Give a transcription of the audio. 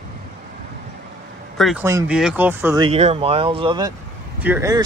Pretty clean vehicle for the year miles of it. If you're